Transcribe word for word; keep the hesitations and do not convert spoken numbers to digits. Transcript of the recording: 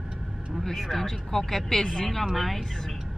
O restante, qualquer pezinho a mais.